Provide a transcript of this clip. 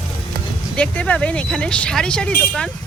দেখতে পাবেন এখানে সারি সারি দোকান।